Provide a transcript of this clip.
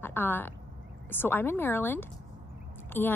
So I'm in Maryland, and